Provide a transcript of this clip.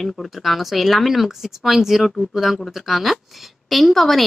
கொடுத்துருக்காங்க. ஸோ எல்லாமே நமக்கு 6.022 தான் கொடுத்துருக்காங்க. 10 பவர்.